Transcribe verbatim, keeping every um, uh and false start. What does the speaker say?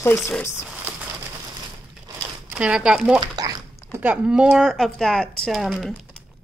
Placers. And I've got more, I've got more of that um,